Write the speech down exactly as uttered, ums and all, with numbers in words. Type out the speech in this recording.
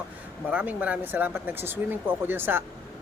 Maraming maraming salamat. Nagsiswimming po ako dyan sa